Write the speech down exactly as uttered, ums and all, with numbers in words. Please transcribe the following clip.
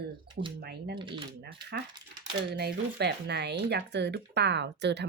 คุณไหมนั่นเองนะคะ เจอในรูปแบบไหนอยากเจอหรือเปล่าเจอทำ